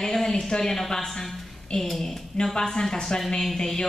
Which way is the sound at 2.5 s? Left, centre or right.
Left.